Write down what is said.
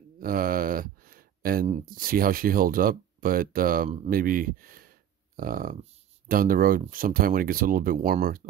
and see how she holds up. But maybe down the road, sometime when it gets a little bit warmer,